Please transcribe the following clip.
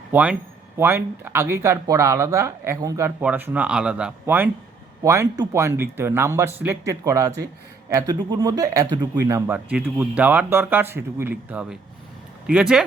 Point point, আগেকার পড়া আলাদা, এখনকার পড়াশোনা আলাদা। Point point two point লিখতে হবে। নাম্বার সিলেক্টেড করা আছে, এতটুকুর মধ্যে এতটুকুই নাম্বার, যেটুকু দেওয়ার দরকার সেটুকুই লিখতে হবে, ঠিক আছে?